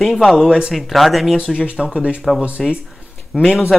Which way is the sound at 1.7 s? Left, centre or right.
Centre.